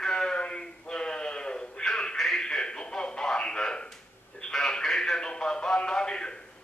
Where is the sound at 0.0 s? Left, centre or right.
Centre.